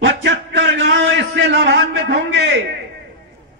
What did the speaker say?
75 गांव इससे लाभान्वित होंगे।